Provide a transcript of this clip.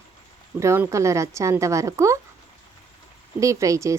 Brown colour వచ్చేంత వరకు deep fry.